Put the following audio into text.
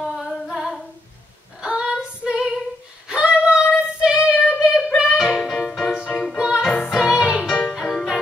Love. Honestly, I wanna see you be brave with what you wanna say and.